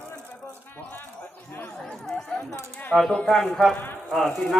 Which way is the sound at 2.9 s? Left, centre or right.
Centre.